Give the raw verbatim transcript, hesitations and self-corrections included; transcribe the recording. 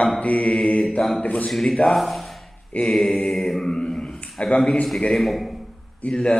Tante, tante possibilità e mh, ai bambini spiegheremo il